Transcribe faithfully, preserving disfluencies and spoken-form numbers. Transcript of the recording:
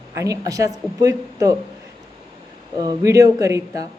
आणि अशाच उपयुक्त व्हिडिओकरिता.